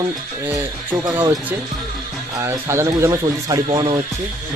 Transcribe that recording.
চোখ আঁকা হচ্ছে আর সাজানো গোছানো চলছে, শাড়ি পরানো হচ্ছে।